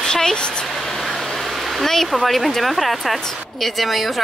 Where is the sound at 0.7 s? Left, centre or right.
Centre.